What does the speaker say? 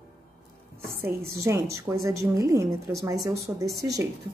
6. Gente, coisa de milímetros, mas eu sou desse jeito.